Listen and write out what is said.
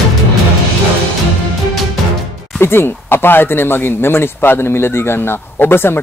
ඉතින් අප ආයතනය මගින් මෙම නිෂ්පාදන මිලදී ගන්නා ඔබ සැමට.